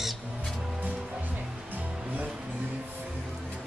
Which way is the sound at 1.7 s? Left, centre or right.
Right.